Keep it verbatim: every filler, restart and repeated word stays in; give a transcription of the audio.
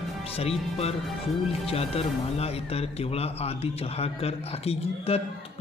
शरीफ पर फूल, चादर, माला, इतर, केवड़ा आदि चढ़ाकर अकीदत।